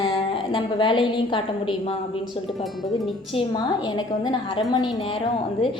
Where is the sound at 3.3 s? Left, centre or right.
Left.